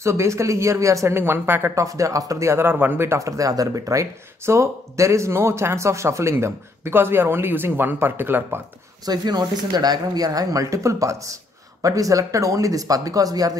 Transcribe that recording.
So basically here we are sending one packet after the other or one bit after the other bit, right? So there is no chance of shuffling them because we are only using one particular path. So if you notice in the diagram, we are having multiple paths, but we selected only this path because we are